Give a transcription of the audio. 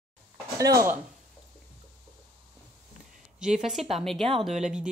Alors, j'ai effacé par mégarde la vidéo.